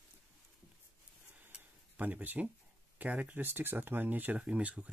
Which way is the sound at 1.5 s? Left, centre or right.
Right.